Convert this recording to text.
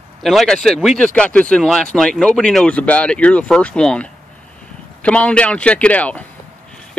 And like I said, we just got this in last night. Nobody knows about it. You're the first one. Come on down and check it out.